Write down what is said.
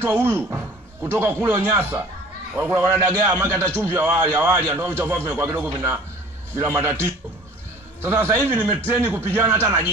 Huyu kutoka kule Onyasa. Wanakula wanadagaa, maana hata chumvi awali ndio vichwa vyao vimekuwa kidogo vina matatizo. Sasa hivi nimetrain kupigana hata na.